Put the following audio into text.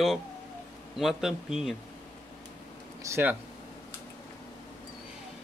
Uma tampinha, certo?